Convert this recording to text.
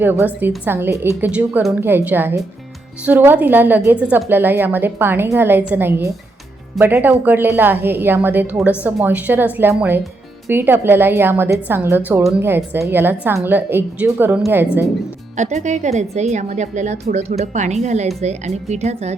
व्यवस्थित चांगले एकजीव करून घ्यायचे आहे. सुरुवातीला लगेचच आपल्याला यामध्ये पाणी घालायचं नाही आहे. बटाटा उकडलेला आहे, यामध्ये थोडंसं मॉइश्चर असल्यामुळे पीठ आपल्याला यामध्ये चांगलं चोळून घ्यायचं आहे, याला चांगलं एकजीव करून घ्यायचं आहे. आता काय करायचं आहे, यामध्ये आपल्याला थोडं थोडं पाणी घालायचं आहे आणि पिठाचा